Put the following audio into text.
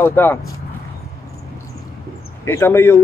Está medio.